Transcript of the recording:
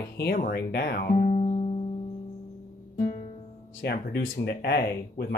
Hammering down, see, I'm producing the A with my